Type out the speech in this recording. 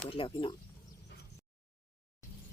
เบิดแล้วพี่น้อง